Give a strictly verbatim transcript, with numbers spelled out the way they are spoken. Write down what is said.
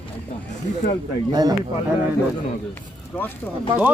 বিশাল size, পাল্লা ওজন হবে।